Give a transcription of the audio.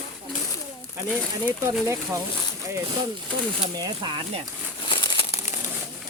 อันนี้ต้นเล็กของไอ้ต้นแสมสารเนี่ย